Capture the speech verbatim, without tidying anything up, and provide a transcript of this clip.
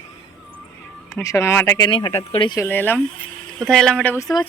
সোনামাটাকে নিয়ে হঠাৎ করে চলে এলাম। কোথায় এলাম এটা বুঝতে পারছো?